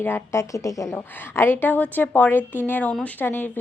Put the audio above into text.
রাতটা কেটে গেল। আর এটা হচ্ছে পরের দিনের অনুষ্ঠানের।